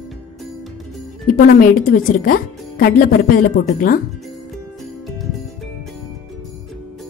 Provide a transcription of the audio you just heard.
இப்போ நம்ம எடுத்து வச்சுருக்க கடலைப்பருப்பை இதில் போட்டுக்கலாம்.